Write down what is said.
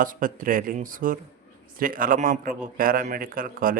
ಆಸ್ಪತ್ರೆ Lingasuru, Shri Allamaprabhu paramedical college.